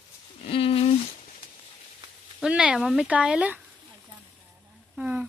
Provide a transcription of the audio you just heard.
ఉన్నాయా మమ్మీ కాయలు?